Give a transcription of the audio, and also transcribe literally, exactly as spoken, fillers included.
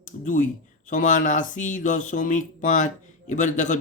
দুই সমান আশি দশমিক পাঁচ। এবারে দেখো।